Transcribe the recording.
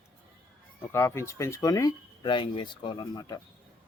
ఒక half inch పెంచుకొని drawing వేసుకోవాలన్నమాట.